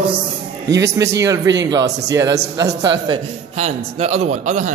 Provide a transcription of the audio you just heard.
You're just missing your reading glasses. Yeah, that's perfect. Hand. No, other one. Other hand.